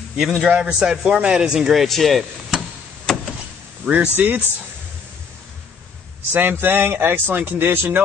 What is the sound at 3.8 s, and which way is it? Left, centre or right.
Speech, right.